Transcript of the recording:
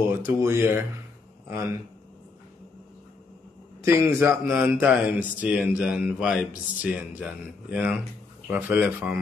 2 year and things happen and times change and vibes change and, you know, we have to left and